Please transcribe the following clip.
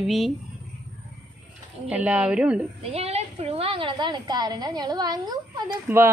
എല്ലാവരും ഉണ്ട്. ഞങ്ങൾ എപ്പോഴും വാങ്ങണതാണ്, കാരണം ഞങ്ങൾ വാങ്ങും അത്.